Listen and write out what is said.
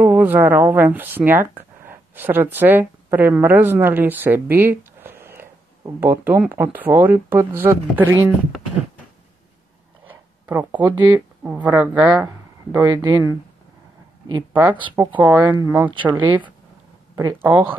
Заровен в сняг, с ръце премръзнали се би, в Ботум отвори път за Дрин, прокуди врага до един. И пак спокоен, мълчалив, при.